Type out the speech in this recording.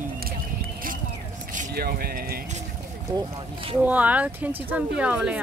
哇，那个天气真漂亮。